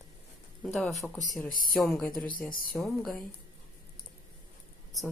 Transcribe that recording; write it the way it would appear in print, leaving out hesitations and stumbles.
Ну, давай фокусируй. С семгой, друзья, с семгой.